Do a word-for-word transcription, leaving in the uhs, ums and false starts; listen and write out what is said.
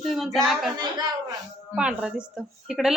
तुम्ही म्हणता ना का पांढरा दिसतो इकडे.